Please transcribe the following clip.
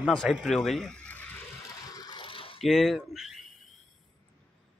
सहित प्रयोग है ये कि।